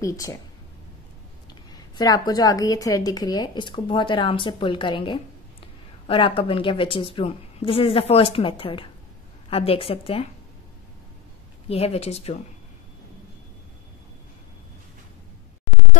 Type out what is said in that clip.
पीछे। फिर आपको जो आगे ये थ्रेड दिख रही है इसको बहुत आराम से पुल करेंगे और आपका बन गया witches broom. This is the first method. आप देख सकते हैं ये है विचेस ब्रूम। तो